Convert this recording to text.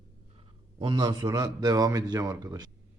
Ondan sonra devam edeceğim arkadaşlar.